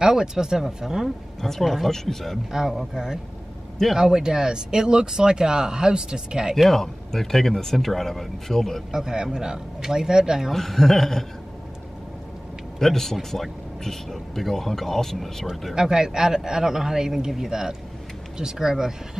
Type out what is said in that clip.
Oh, it's supposed to have a filling? That's what I thought she said. Oh, okay. Yeah. Oh, it does. It looks like a Hostess cake. Yeah. They've taken the center out of it and filled it. Okay, I'm going to lay that down. That just looks like just a big old hunk of awesomeness right there. Okay, I don't know how to even give you that. Just grab a...